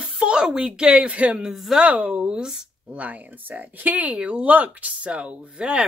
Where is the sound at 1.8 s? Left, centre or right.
Right.